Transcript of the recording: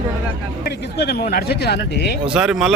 తీసుకో, నడిచొచ్చిన నుండి. ఒకసారి మళ్ళీ.